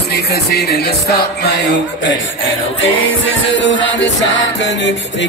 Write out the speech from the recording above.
Niet gezien in de stad, mijn hoek. Hey. En opeens is het hoe gaan de zaken nu? Ik